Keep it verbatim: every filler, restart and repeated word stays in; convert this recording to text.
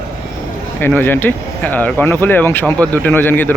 এই নৌযানটি। আর কর্ণফুলী এবং সম্পদ দুটি নৌযান কিন্তু।